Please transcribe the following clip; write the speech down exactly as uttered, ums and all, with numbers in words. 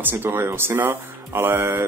Vlastně toho jeho syna, ale.